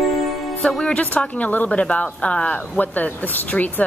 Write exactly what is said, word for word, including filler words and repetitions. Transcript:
So we were just talking a little bit about uh, what the, the streets.